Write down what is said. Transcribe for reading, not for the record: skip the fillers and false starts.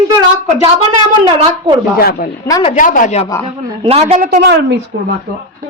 কিন্তু রাগ যাবা না এমন না, রাগ করবা। যাবা না। না না, যাবা যাবা, না গেলে তোমার মিস করবা তো।